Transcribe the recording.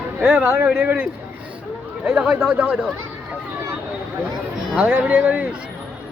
এ ভালো করে ভিডিও করিস। এই দেখো, এই দেখো, দেখো, দেখো, ভালো করে ভিডিও করিস।